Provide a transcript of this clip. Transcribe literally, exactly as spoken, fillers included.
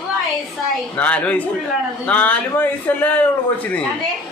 വയസ്സായി. നാല് വയസ്സ്, നാല് വയസ്സല്ലേ ആയുള്ളൂ കൊച്ചിന്. അതെ.